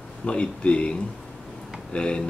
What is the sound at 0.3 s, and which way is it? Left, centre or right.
Speech, left.